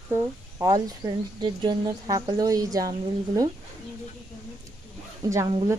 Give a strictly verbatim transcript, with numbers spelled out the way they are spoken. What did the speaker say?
তো অল ফ্রেন্ডসদের জন্য থাকলো এই জামরুলগুলো, জামগুলো।